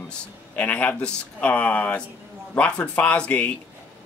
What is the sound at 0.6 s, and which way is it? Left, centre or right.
Speech, left.